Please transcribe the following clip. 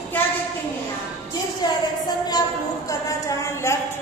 क्या देखते हैं आप, जिस डायरेक्शन में आप मूव करना चाहें, लेफ्ट।